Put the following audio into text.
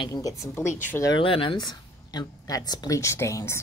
I can get some bleach for their linens, and that's bleach stains.